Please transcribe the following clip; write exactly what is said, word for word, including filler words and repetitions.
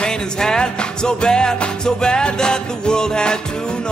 Pain has had so bad, so bad that the world had to know.